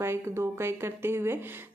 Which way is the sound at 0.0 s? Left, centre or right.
Right.